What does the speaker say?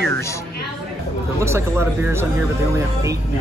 Beers. It looks like a lot of beers on here, but they only have 8 beers.